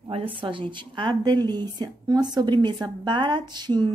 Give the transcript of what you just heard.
Olha só, gente, a delícia, uma sobremesa baratinha.